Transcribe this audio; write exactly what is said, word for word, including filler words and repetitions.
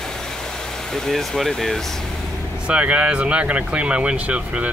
It is what it is. Sorry guys, I'm not gonna clean my windshield for this.